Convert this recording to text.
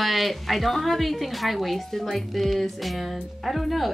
But I don't have anything high-waisted like this, and I don't know.